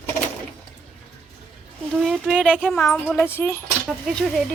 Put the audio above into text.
ধুয়ে টুয়ে রেখে মাও বলেছি সব কিছু রেডি।